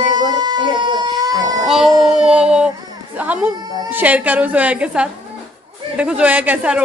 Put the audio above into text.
ओ हम शेयर करो जोया के साथ। देखो जोया कैसा।